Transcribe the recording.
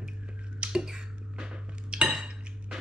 (no speech)